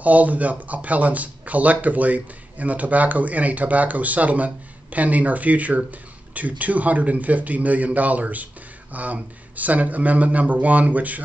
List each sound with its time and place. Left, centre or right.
0.0 s speech: right